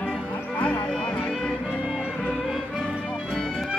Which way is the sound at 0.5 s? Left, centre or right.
Left.